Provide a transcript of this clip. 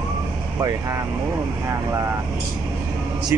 7 hàng, mỗi một hàng là 9.